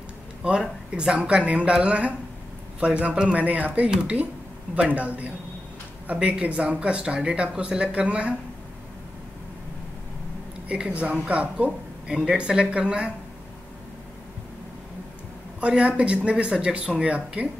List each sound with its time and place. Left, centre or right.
0.4 s speech: centre
10.7 s speech: right
15.6 s speech: centre